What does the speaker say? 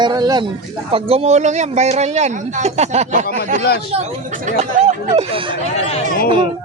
Viral yan. Pag gumulong yan, viral yan. Baka madulas. Oo.